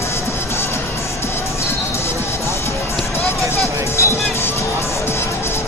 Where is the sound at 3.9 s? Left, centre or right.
Left.